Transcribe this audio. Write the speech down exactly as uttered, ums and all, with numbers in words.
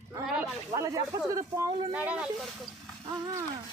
వాళ్ళ చెప్పొచ్చు కదా పాములు ఉన్నాయి. ఆహా.